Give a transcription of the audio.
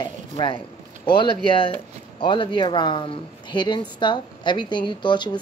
Right. All of your hidden stuff, everything you thought you was